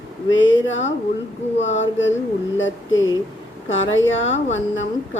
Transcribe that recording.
வேறா உல்குவார்கள் உள்ளத்தே கரையா வண்ணம்.